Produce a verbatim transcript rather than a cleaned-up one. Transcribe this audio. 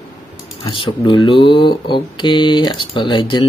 Masuk dulu. Oke, Asphalt Legend.